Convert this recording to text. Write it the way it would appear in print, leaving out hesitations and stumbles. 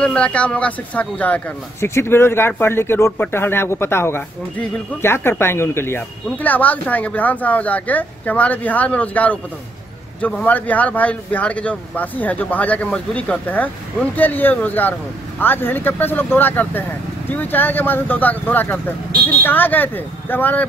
मेरा काम होगा शिक्षा को उजागर करना। शिक्षित बेरोजगार पढ़ लिख के रोड पर टहल रहे हैं, आपको पता होगा। जी बिल्कुल। क्या कर पाएंगे उनके लिए आप? उनके लिए आवाज़ उठाएंगे विधानसभा में जाके कि हमारे बिहार में रोजगार उपलब्ध हो। जो हमारे बिहार भाई, बिहार के जो वासी हैं, जो बाहर जाके मजदूरी करते हैं, उनके लिए रोजगार हो। आज हेलीकॉप्टर से लोग दौरा करते हैं, टीवी चैनल के माध्यम से दौरा करते हैं। उस दिन कहाँ गए थे जब हमारे